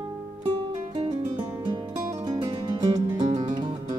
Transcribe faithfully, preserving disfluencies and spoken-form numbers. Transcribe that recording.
(no speech)